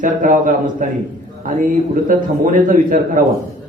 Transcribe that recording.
विचार करावा ग्रामस्थांनी आणि कुठं तर थांबवण्याचा विचार करावा.